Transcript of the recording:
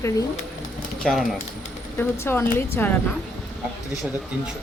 Ring. 4 আনা আছে। এটা হচ্ছে অনলি 4 আনা। 38,300।